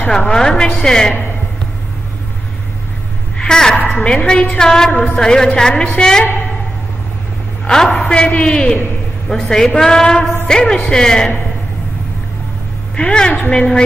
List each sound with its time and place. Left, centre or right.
0.0 s a woman's voice: centre
3.3 s a woman's voice: centre
7.6 s a woman's voice: centre
12.9 s a woman's voice: centre